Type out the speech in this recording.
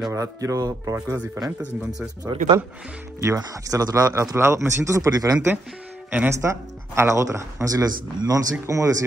La verdad quiero probar cosas diferentes, entonces pues a ver qué tal. Y bueno, aquí está el otro lado. Me siento súper diferente en esta a la otra. No sé cómo decir.